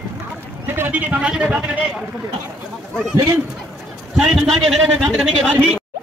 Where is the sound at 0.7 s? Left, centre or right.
Right.